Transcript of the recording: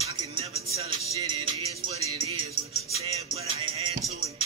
I can never tell a shit, it is what it is. Said what I had to.